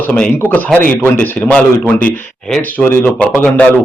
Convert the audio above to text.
ఇంకొకసారి ఇటువంటి సినిమాలు, ఇటువంటి హేట్ స్టోరీలు, ప్రొపగండాలు.